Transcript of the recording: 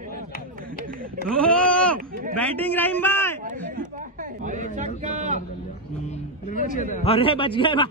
हो, बॅटिंग राहीम भाई. अरे, बच गए.